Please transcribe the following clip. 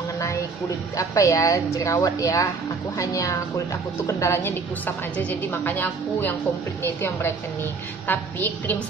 Mengenai kulit apa ya, jerawat ya, aku hanya kulit aku tuh kendalanya di kusam aja, jadi makanya aku yang komplitnya itu yang brightening. Tapi krim.